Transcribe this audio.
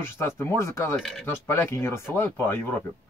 Стас, ты можешь заказать? Потому что поляки не рассылают по Европе.